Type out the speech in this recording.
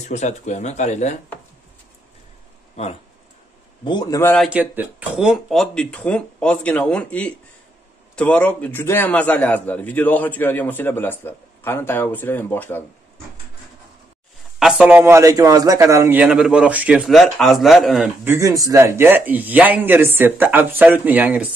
Ko'rsatib qo'yaman, qaranglar. Mana. Bu nimalar ketdi? Tuxum, oddiy tuxum, ozgina un и tvorog, juda ham mazali azizlar. Videoni oxirigacha ko'radigan bo'lsanglar bilasizlar. Qani tayyor bo'lsanglar men boshladim. Assalomu alaykum azizlar, kanalimga yana bir bor xush kelibsizlar. Azizlar, bugun sizlarga yangi retseptni, absolyutni yangi.